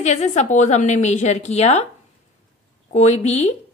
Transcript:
जैसे सपोज हमने मेजर किया कोई भी।